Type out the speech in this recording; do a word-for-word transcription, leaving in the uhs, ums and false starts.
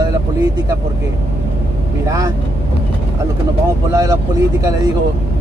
De la política, porque mira, a lo que nos vamos por el lado de la política, le dijo.